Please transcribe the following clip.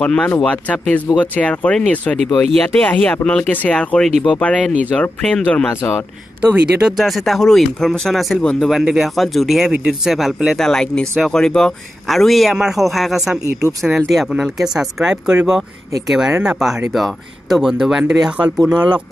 অকণমান হোৱাটছআপ, ফেচবুকত শ্বেয়াৰ কৰি নিশ্চয় দিব। ইয়াতে আহি আপোনালোকে শ্বেয়াৰ কৰি দিব পাৰে নিজৰ ফ্ৰেণ্ডছৰ মাজত। তো ভিডিঅ'টোত জাষ্ট এটা সৰু ইনফৰমেশ্যন আছিল বন্ধু বান্ধৱীসকল। যদিহে ভিডিঅ'টো চাই ভাল পালে এটা লাইক নিশ্চয় কৰিব আৰু এই আমাৰ সহায়ক আছাম ইউটিউব চেনেলটি আপোনালোকে ছাবস্ক্ৰাইব কৰিব একেবাৰে নাপাহৰিব। তো বন্ধু বান্ধৱীসকল, পুনৰ লগ।